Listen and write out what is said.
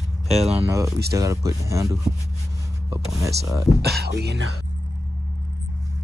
Headliner up. We still gotta put the handle up on that side. We in there.